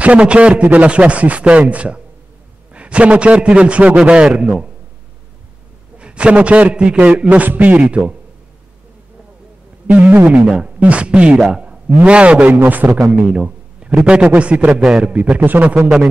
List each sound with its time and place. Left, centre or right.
0.0 s a man's voice: right
5.9 s a man's voice: right
7.0 s a man's voice: right
9.8 s a man's voice: right
12.6 s a man's voice: right
13.1 s a sound: right
14.0 s a man's voice: right
14.7 s a man's voice: centre
15.3 s a man's voice: right